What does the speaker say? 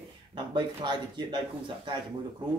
ដើម្បីក្លាយទៅជាដៃគូសហការជាមួយលោកគ្រូ។